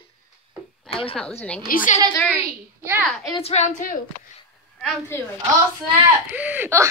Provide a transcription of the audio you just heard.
I was not listening. You said 3. Yeah, and it's round 2. Round 2. Oh, snap.